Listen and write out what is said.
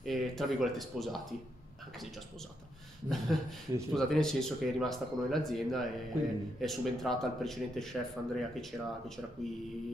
E tra virgolette sposati, anche se già sposata. Sì. Sposati nel senso che è rimasta con noi in azienda e Quindi è subentrata al precedente chef Andrea che c'era qui.